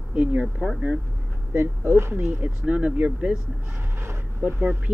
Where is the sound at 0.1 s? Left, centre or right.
Right.